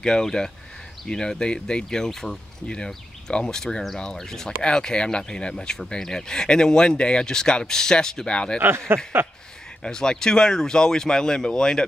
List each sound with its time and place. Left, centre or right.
0.0 s speech: centre
8.5 s speech: right
9.8 s speech: centre